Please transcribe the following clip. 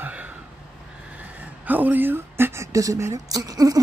How old are you? Does it matter?